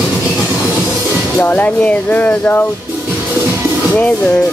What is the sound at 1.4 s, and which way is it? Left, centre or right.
Speech, left.